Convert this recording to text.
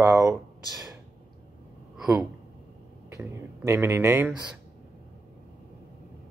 About who? Can you name any names?